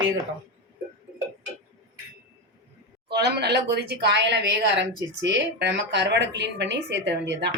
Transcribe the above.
வேகட்டும். குழம்பு நல்லா கொதிச்சு காயெல்லாம் வேக ஆரம்பிச்சிருச்சு. இப்போ நம்ம கருவாடை க்ளீன் பண்ணி சேர்த்த வேண்டியதுதான்.